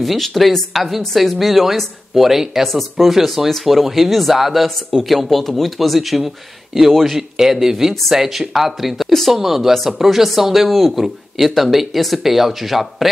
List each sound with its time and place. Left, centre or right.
0.0 s speech: centre
10.7 s speech: centre